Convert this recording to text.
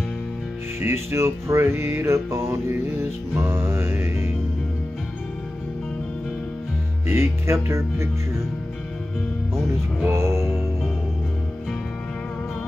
She still preyed upon his mind. He kept her picture on his wall.